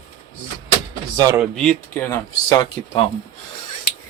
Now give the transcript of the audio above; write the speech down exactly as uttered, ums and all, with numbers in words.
З- Заробітки, на всякі там.